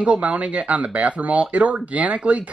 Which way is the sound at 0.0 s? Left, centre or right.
Right.